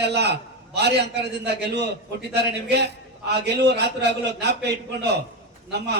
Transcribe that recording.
ಎಲ್ಲ ಭಾರಿ ಅಂತರದಿಂದ ಗೆಲುವು ಕೊಟ್ಟಿದ್ದಾರೆ ನಿಮ್ಗೆ. ಆ ಗೆಲುವು ರಾತ್ರಿ ಹಗಲು ಜ್ಞಾಪಕ ಇಟ್ಕೊಂಡು ನಮ್ಮ.